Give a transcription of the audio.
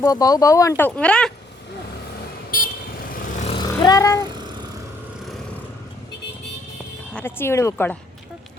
బౌ బౌ అంటావు. రా రా రా. అరచీవుడు ముక్కోడ.